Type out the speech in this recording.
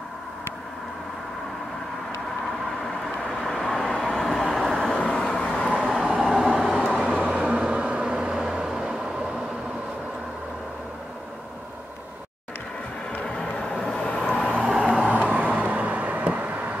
(no speech)